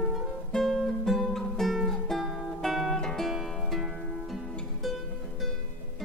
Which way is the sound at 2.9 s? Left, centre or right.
Centre.